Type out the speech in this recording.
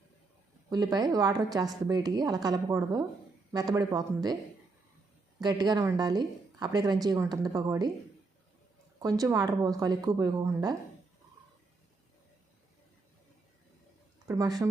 ఉల్లిపాయ వాటర్ వచ్చేస్తుంది బయటికి, అలా కలపకూడదు, మెత్తబడిపోతుంది. గట్టిగానే ఉండాలి, అప్పుడే క్రంచీగా ఉంటుంది పకోడీ. కొంచెం వాటర్ పోసుకోవాలి, ఎక్కువ పోయకుండా. ఇప్పుడు మష్రూమ్.